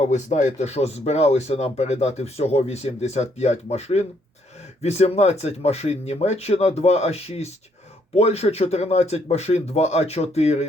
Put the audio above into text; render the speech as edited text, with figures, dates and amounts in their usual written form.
Ви знаєте, що збиралися нам передати всього 85 машин. 18 машин Німеччина 2А6, Польща 14 машин 2А4.